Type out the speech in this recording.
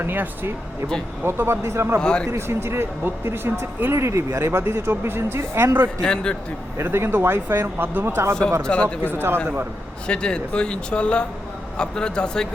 নিয়ে আসছি এবং গতবার দিয়েছিলাম আমরা 32 ইঞ্চির এলইডি টিভি, আর এবার দিয়েছি 24 ইঞ্চির অ্যান্ড্রয়েড টিভি। Android TV. এটাতে কিন্তু ওয়াইফাই এর মাধ্যমে চালাতে পারবে, সব কিছু চালাতে পারবে। সেটাই তো, ইনশাল্লাহ আপনারা যাচাই।